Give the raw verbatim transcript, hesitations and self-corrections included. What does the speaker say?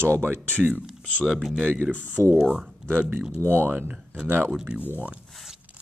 All by two. So that'd be negative four, that'd be one, and that would be one.